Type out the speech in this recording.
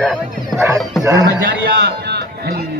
جاري آ.